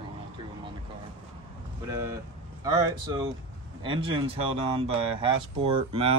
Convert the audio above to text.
When I threw them on the car. But alright, so engine's held on by a Hasport mount.